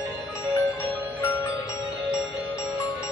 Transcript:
(no speech)